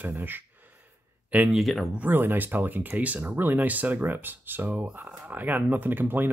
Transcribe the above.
Finish. And you're getting a really nice Pelican case and a really nice set of grips. So I got nothing to complain.